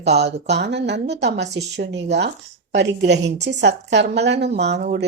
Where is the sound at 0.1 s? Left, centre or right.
Right.